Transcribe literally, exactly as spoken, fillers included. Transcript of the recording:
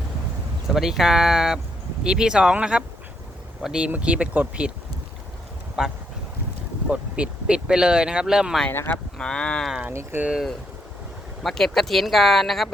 สวัสดีครับ อี พี สองนะครับ สวัสดีเมื่อกี้ไปกดผิด ปัก กดปิดปิดไปเลยนะครับ เริ่มใหม่นะครับ มานี่คือ มาเก็บกระถินกันนะครับ